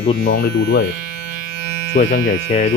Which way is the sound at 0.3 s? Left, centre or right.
Left.